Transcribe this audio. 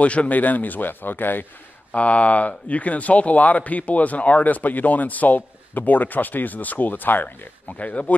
Shouldn't have made enemies with, okay? You can insult a lot of people as an artist, but you don't insult the board of trustees of the school that's hiring you, okay?